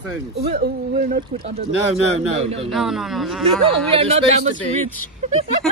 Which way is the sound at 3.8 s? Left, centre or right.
Centre.